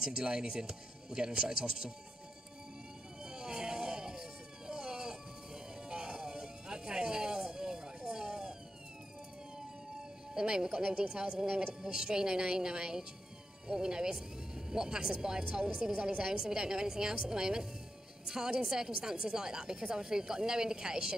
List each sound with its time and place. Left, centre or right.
0.0 s a woman's voice: right
3.2 s a sound: right
10.3 s a woman's voice: right
16.3 s a woman's voice: right